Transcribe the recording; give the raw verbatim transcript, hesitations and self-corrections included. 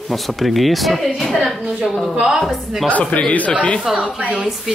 Nossa Você preguiça. acredita no jogo do copo, esses negócios? Nossa preguiça aqui. Falou que viu um.